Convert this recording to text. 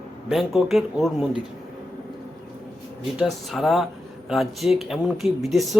ব্যাংককের অরুণ মন্দির, যেটা সারা রাজ্যে এমনকি বিদেশেও।